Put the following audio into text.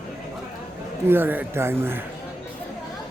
တွေ့ရတဲ့အတိုင်းပဲ။